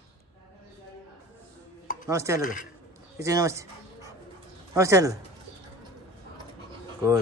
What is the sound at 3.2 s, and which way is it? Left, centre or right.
Dog, centre.